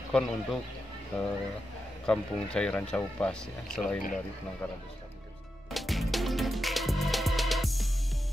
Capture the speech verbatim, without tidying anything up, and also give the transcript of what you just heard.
Ikon untuk eh, Kampung Cai Rancaupas ya, selain dari penangkaran.